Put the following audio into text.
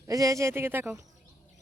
এই যে এদিকে তাকাও।